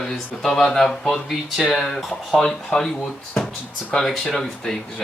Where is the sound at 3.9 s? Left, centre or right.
Centre.